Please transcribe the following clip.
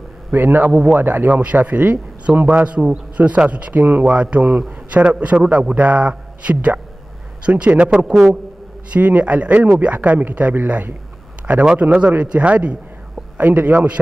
Wa'annan abubuwa da al-Imam Shafi'i sun ba su, sun sa su cikin wato sharuɗa guda shidda. Sun ce na farko shine al-ilmu bi ahkami kitabillahi, adawatu nazar al-ijtihadi inda al-Imam.